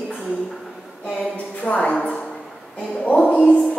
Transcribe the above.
And pride. And all these